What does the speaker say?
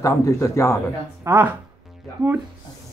Stammtisch des Jahres. Ah, gut.